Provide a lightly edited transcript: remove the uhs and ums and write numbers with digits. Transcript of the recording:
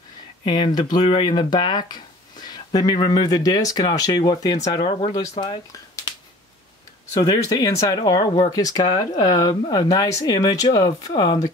and the Blu-ray in the back. Let me remove the disc and I'll show you what the inside artwork looks like. So there's the inside artwork. It's got a nice image of the